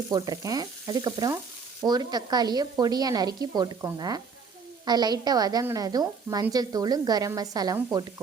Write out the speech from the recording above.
போட்டிருக்கேன். அதுக்கப்புறம் ஒரு தக்காளியை பொடியாக நறுக்கி போட்டுக்கோங்க. அது லைட்டாக வதங்கினதும் மஞ்சள் தூளும் கரம் மசாலாவும் போட்டுக்கோங்க.